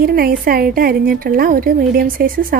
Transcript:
നൈസായിട്ട് അരിഞ്ഞിട്ടുള്ള ഒരു medium size.